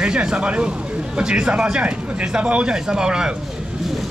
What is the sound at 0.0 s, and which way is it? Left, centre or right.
Speech, right.